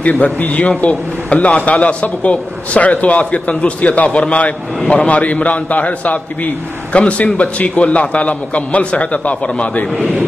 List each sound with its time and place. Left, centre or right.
0.0 s a man's voice: left